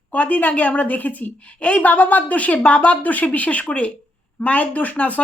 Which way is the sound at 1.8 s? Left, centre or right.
Left.